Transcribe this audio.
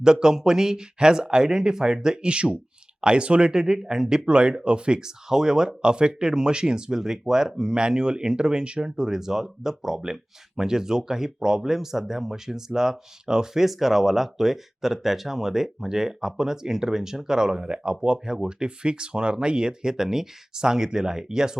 The company has identified the issue, isolated it and deployed a fix. However, affected machines will require manual intervention to resolve the problem. म्हणजे जो काही problem सध्या मशीन्सला face करावा लागतोय, तर त्याच्यामध्ये म्हणजे आपणच इंटरव्हेन्शन करावं लागणार आहे. आपोआप ह्या गोष्टी फिक्स होणार नाही आहेत, हे त्यांनी सांगितलेलं आहे. या.